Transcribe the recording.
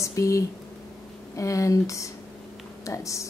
USB, and that's